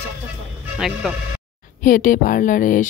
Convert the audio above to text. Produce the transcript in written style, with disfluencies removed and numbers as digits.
একদম। হেঁটে পার্লারে।